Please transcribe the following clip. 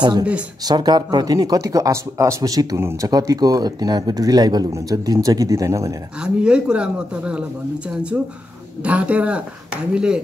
सन्देश। सरकारप्रति नि कतिको आश्वासित हुनुहुन्छ, कतिको तिनीहरूप्रति रिलायबल हुनुहुन्छ, दिन्छ कि दिँदैन भनेर? हामी यही कुरा म तपाईँहरूलाई भन्न चाहन्छु, ढाँटेर हामीले।